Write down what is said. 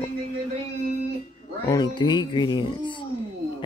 Only 3 ingredients.